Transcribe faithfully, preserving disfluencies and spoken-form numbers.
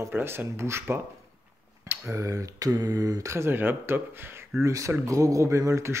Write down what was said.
En place, ça ne bouge pas. Euh, te- très agréable, top. Le seul gros gros bémol que je